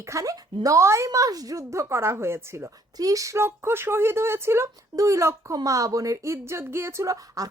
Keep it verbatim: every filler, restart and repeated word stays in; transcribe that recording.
এখানে নয় মাস যুদ্ধ করা হয়েছিল, ত্রিশ লক্ষ শহীদ হয়েছিল, দুই লক্ষ মা বোনের ইজ্জত গিয়েছিল, আর।